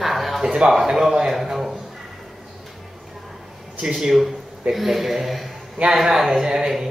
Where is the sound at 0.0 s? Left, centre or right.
Centre.